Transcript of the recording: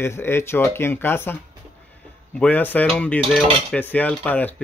Hecho aquí en casa. Voy a hacer un video especial para